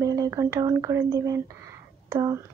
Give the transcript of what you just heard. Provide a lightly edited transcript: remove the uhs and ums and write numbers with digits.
Bell আইকনটা on করে দিবেন। তো।